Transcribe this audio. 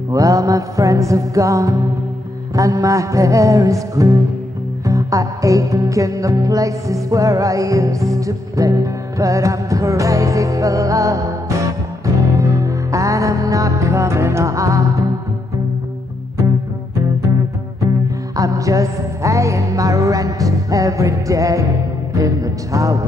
Well, my friends have gone and my hair is grey. I ache in the places where I used to play, but I'm crazy for love and I'm not coming out. I'm just paying my rent every day in the tower.